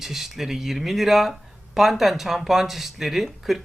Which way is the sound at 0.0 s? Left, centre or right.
Centre.